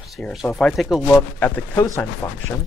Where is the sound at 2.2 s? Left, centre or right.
Left.